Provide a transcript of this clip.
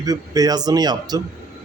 Gibi beyazını yaptım.